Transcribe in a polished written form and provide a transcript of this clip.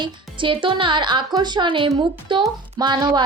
চেতনার আকর্ষণে মুক্ত মানব।